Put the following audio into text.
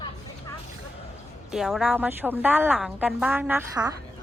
เดี๋ยวเรามาชมด้านหลังกันบ้างนะคะ